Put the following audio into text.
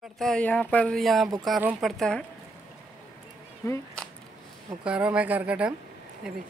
पड़ता है यहाँ पर, यहाँ बोकारो में पड़ता है। बोकारो में गरगा डैम। ये देखिए।